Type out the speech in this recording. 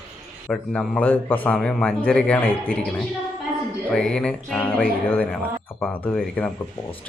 But നമ്മൾ ഇപ്പോൾ സമയം 5:30-ക്കാണ് എത്തിയിരിക്കണേ. ട്രെയിന് 6:20-നാണ്. അപ്പോൾ അതുവരെയ്ക്ക് നമുക്ക് പോസ്റ്റ്.